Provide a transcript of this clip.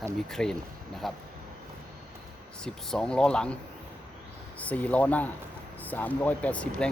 ถ้ามีเครนนะครับ 12 ล้อหลัง 4 ล้อหน้า 380 แรง